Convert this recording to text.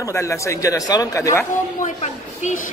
Mo dahil nasa Indian restaurant ka, di ba? Ako mo pag fish.